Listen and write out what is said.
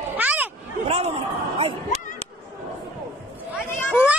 Ајде! Браво, Марко. Ајде.